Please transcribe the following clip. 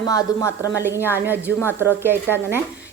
അതും മാത്രം, അല്ലെങ്കിൽ ഞാനും അജ്ജു മാത്രമൊക്കെ ആയിട്ട് അങ്ങനെ.